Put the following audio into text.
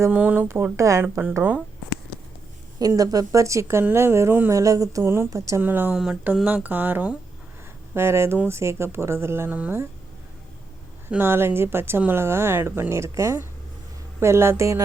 இது மூணும் போட்டு ஆட் பண்ணுறோம். இந்த பெப்பர் சிக்கனில் வெறும் மிளகுத்தூளும் பச்சை மிளகாவும் மட்டும்தான் காரம், வேறு எதுவும் சேர்க்க போகிறதில்ல. நம்ம 4-5 பச்சை மிளகா ஆட் பண்ணியிருக்கேன். இப்போ எல்லாத்தையும்.